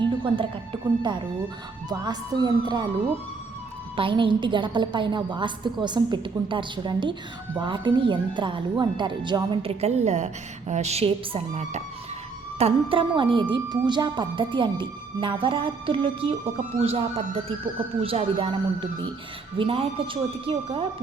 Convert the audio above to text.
ఇల్లు కొందరు కట్టుకుంటారు. వాస్తు యంత్రాలు పైన ఇంటి గడపల పైన వాస్తు కోసం పెట్టుకుంటారు చూడండి, వాటిని యంత్రాలు అంటారు. జామెట్రికల్ షేప్స్ అన్నమాట. తంత్రము అనేది పూజా పద్ధతి అండి. నవరాత్రులకి ఒక పూజా పద్ధతి, ఒక పూజా విధానం ఉంటుంది. వినాయక చవితికి ఒక